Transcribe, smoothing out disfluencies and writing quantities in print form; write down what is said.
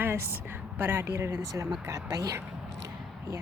Para di rin na sila magkatay.